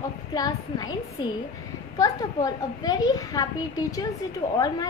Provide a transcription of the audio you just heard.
Of class 9C. First of all, a very happy Teachers Day to all my